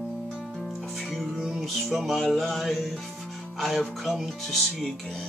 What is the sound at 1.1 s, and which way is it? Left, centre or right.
Music, centre.